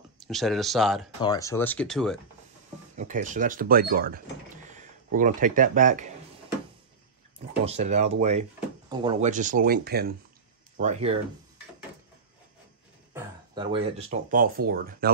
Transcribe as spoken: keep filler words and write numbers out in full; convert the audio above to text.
And set it aside. All right, so let's get to it. Okay, so that's the blade guard. We're gonna take that back. We're gonna set it out of the way. I'm gonna wedge this little ink pen right here. That way it just don't fall forward. Now